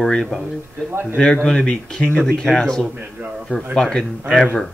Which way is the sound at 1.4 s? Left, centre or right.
Centre.